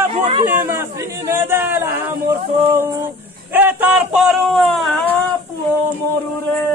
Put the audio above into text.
ଫୁଟି ମାସି ମେଦେଲା ମୋର୍ ସଉ, ଏ ତାର ପରୁଆ ପୁଅ ମରୁ ରେ।